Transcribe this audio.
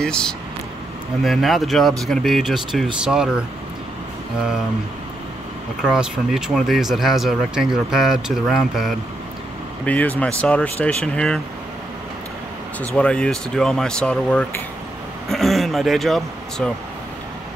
And then now the job is going to be just to solder across from each one of these that has a rectangular pad to the round pad. I'll be using my solder station here. This is what I use to do all my solder work in my day job. So.